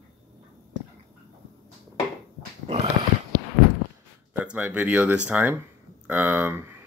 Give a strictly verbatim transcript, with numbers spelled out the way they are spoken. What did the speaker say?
That's my video this time. Um,